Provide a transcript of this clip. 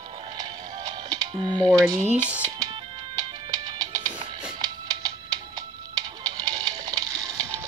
More of these.